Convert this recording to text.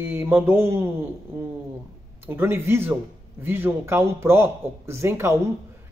Mandou um drone Vision K1 Pro, o Zen K1.